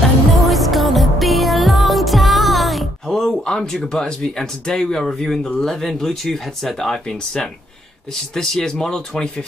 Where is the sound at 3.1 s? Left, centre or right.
Centre.